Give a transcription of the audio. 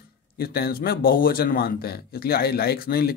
इस टेंस में बहुवचन मानते हैं, इसलिए I likes नहीं।